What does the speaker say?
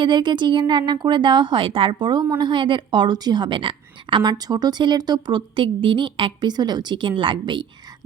এদেরকে চিকেন রান্না করে দেওয়া হয় তারপরেও মনে হয় এদের অরুচি হবে না। আমার ছোট ছেলের তো প্রত্যেক দিনই এক পিস হলেও চিকেন লাগবেই।